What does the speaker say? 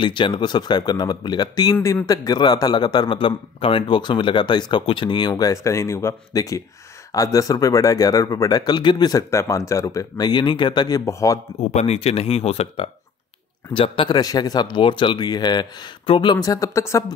Please channel को subscribe करना मत भूलिएगा। 3 दिन तक गिर रहा था लगातार, मतलब कमेंट बॉक्स में भी लगा था इसका कुछ नहीं होगा, इसका ये नहीं होगा। देखिए आज 10 रुपये बढ़ा है, 11 रुपये बढ़ा है, कल गिर भी सकता है 5-4 रुपये। मैं ये नहीं कहता कि बहुत ऊपर नीचे नहीं हो सकता। जब तक रशिया के साथ वॉर चल रही है, प्रॉब्लम्स हैं, तब तक सब।